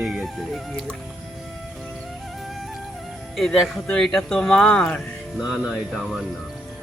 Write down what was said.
গেছে। এই দেখো তো, এটা তোমার? না না, এটা আমার না।